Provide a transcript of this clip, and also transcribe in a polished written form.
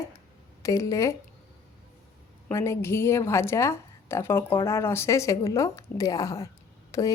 তেলে মানে ঘিয়ে ভাজা, তারপর কড়া রসে সেগুলো দেওয়া হয়। তো।